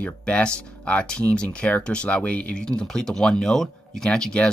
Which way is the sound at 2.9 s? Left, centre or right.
Centre.